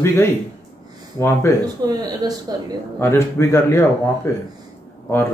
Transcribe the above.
भी गई वहाँ पे, उसको अरेस्ट कर लिया, अरेस्ट भी कर लिया वहाँ पे। और।